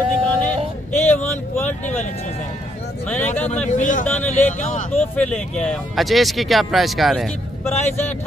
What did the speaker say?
दिखाने A1 quality वाली चीज है। मैंने कहा मैं 20 दाने लेके आऊँ, तोहफे लेके आया हूँ। अच्छा, इसकी क्या प्राइस का रहे हैं? प्राइस है।